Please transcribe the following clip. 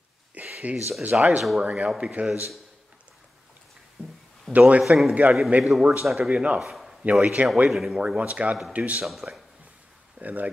His eyes are wearing out because the only thing God, maybe the word's not going to be enough. You know, he can't wait anymore. He wants God to do something. And I